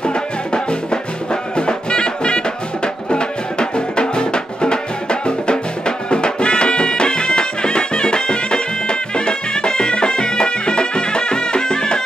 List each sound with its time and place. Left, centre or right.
0.0 s music: left